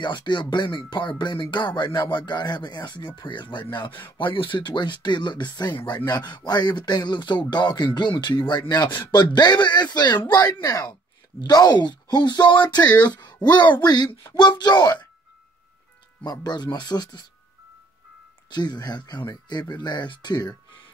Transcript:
Y'all still blaming God right now. Why God haven't answered your prayers right now? Why your situation still look the same right now? Why everything looks so dark and gloomy to you right now? But David is saying right now, those who sow in tears will reap with joy. My brothers, my sisters, Jesus has counted every last tear.